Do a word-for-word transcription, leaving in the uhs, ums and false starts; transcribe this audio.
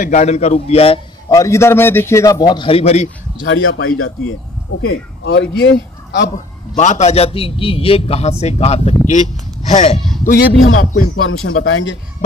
Garden का रूप दिया है। और इधर में देखिएगा बहुत हरी भरी झाड़ियां पाई जाती है। ओके, और ये अब बात आ जाती है कि ये कहाँ से कहाँ तक के है, तो ये भी हम आपको इंफॉर्मेशन बताएंगे।